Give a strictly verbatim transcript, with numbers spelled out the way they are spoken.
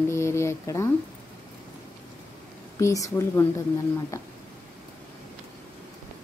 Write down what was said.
Area ఇక్కడ పీస్ఫుల్గా ఉంటుందన్నమాట.